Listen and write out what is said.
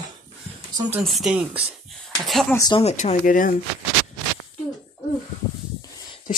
Something stinks. I cut my stomach trying to get in. Dude, oof.